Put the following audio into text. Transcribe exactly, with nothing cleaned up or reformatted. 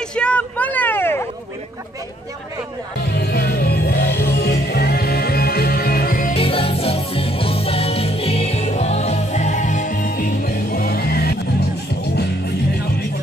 Malaysia boleh.